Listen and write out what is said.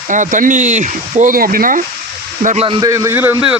தண்ணி போதும் அப்படின்னா இந்த இதுலேருந்து.